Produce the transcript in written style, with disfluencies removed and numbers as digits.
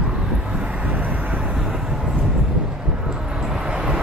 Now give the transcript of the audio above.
(no speech)